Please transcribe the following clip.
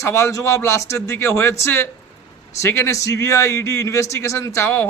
সওয়াল জবাব লাস্টের দিকে হয়েছে, সেখানে CBI ED investigation চাওয়া।